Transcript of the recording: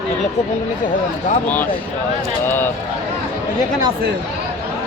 1,15,000 নিচে হবে না, যা বলবো তাই। মাশাআল্লাহ। এখানে আছে।